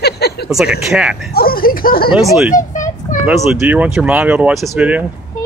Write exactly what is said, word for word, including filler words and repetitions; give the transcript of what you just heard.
It's like a cat. Oh my god. Leslie. Leslie, do you want your mom to be able to watch this video?